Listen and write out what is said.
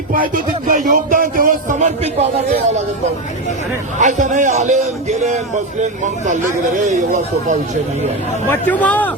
पाहतो तिथलं योगदान तेवढं समर्पित भावना ठेवावं लागेल भाऊ. असं नाही आले, गेले, बसले, मग चालले गेले रे, एवढा सोपा विषय नाही आहे. बच्चू भाऊ.